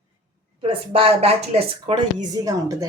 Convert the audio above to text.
Plus bachelors కూడా ఈజీగా ఉంటుంది.